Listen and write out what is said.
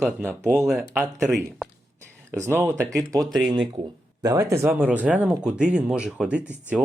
На поле А3. Знову таки по трійнику. Давайте з вами розглянемо, куди він може ходити з цього.